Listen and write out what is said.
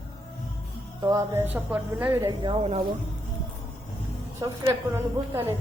તો આપણે સપોર્ટ બનાવી રાખજો આવો ને આવો. સબસ્ક્રાઈબ કરવાનું ભૂલતા નહીં.